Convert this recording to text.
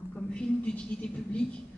Comme film d'utilité publique.